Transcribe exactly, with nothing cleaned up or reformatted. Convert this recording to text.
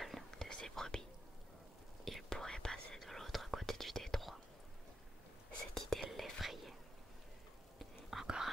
De ses brebis, il pourrait passer de l'autre côté du détroit. Cette idée l'effrayait. Encore.